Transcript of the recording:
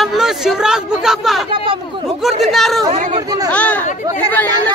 శివరాజ్ బుగ్గప్ప ముగ్గురు తిన్నారు. 20 ఏళ్ళు.